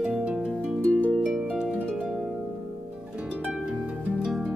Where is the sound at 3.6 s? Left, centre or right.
Centre.